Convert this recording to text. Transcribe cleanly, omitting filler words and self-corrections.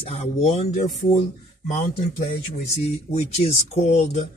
A wonderful mountain place we see, which is called